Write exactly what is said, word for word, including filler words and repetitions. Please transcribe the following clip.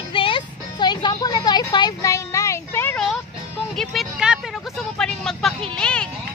This, so example nito ay five ninety-nine. Pero, kung gipit ka pero gusto mo pa rin magpakilig,